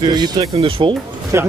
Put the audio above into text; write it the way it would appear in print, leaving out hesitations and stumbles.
Je trekt hem dus vol. Ja.